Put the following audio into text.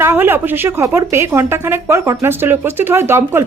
না হলে অবশেষে খবর পেয়ে ঘণ্টাখানেক পর ঘটনাস্থলে উপস্থিত হয় দমকল।